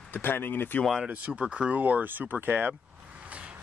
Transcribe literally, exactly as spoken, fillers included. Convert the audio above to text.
Depending on if you wanted a Super Crew or a Super Cab.